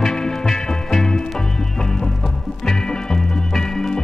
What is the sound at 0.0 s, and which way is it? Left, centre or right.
Music, centre.